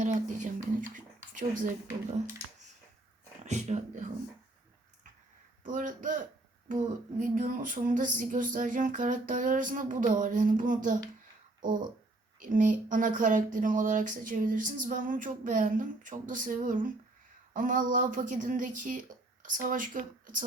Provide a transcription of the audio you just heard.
Atlayacağım yine çünkü çok zevkli oldu. Aşağı atlayalım. Bu arada bu videonun sonunda size göstereceğim karakterler arasında bu da var. Yani bunu da o ana karakterim olarak seçebilirsiniz. Ben bunu çok beğendim. Çok da seviyorum. Ama Allah paketindeki savaş.